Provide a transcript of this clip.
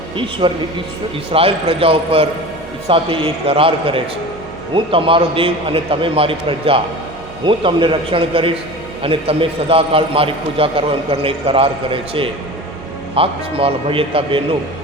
ઈશ્વર ઇસરાયેલ પ્રજા ઉપર સાથે એ કરાર કરે છે, હું તમારો દેવ અને તમે મારી પ્રજા, હું તમને રક્ષણ કરીશ અને તમે સદાકાળ મારી પૂજા કરો, એમ કરીને એક કરાર કરે છે. આ કિસ્મા ભૈયતા બેનું.